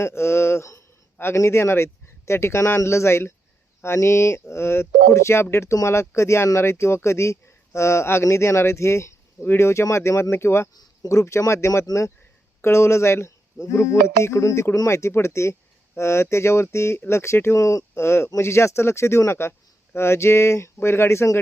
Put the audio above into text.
अग्नी देणार आहेत त्या ठिकाणी आणलं जाईल आणि पुढचे अपडेट तुम्हाला कधी आणणार आहेत किंवा कधी अग्नी देणार आहेत हे व्हिडिओच्या माध्यमातून किंवा ग्रुपच्या माध्यमातून कळवलं जाईल. ग्रुपवरती इकडून तिकडून माहिती पडते, त्याच्यावरती लक्ष ठेवून म्हणजे जास्त लक्ष देऊ नका. जे बैलगाडी संघ.